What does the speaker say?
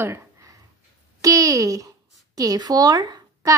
K. K for kite.